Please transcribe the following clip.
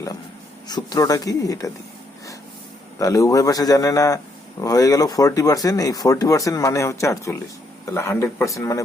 সূত্রটা কি এটা দিয়ে। তাহলে উভয় পাশে জানে না হয়ে গেল 40%। এই 40% মানে হচ্ছে 48, তাহলে 100% মানে।